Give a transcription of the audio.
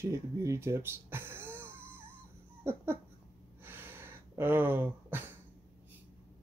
The beauty tips. Oh.